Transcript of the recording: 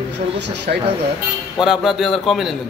সর্বশেষ 60,000। পরে আপনারা 2,000 কমে নিলেন।